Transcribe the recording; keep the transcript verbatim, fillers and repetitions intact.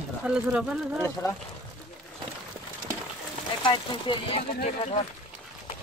পারলে সরা, পারলে সরা।